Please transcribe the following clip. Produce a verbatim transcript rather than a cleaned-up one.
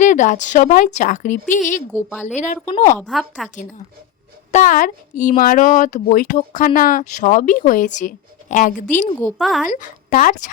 রাজসভায় চাকরি পেয়ে গোপালের আর কোনো অভাব থাকে না। তার ইমারত, বৈঠকখানা সবই হয়েছে। একদিন গোপাল তার।